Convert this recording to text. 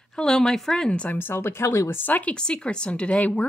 Hello, my friends. I'm Zelda Kelly with Psychic Secrets, and today we're